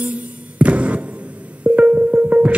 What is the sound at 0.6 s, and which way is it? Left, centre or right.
Music, right.